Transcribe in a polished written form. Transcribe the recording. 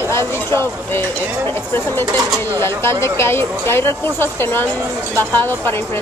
Ha dicho expresamente el alcalde que hay recursos que no han bajado para infraestructura.